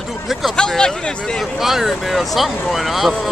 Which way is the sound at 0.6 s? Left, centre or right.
Centre.